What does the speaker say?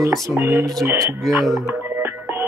Put some music together.